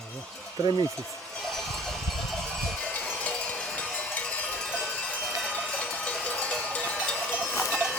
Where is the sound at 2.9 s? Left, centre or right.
Centre.